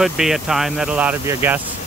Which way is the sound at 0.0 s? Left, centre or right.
Centre.